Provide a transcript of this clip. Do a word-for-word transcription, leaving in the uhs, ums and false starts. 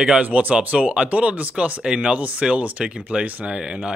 Hey guys, what's up? So I thought I'd discuss another sale that's taking place, and I, and I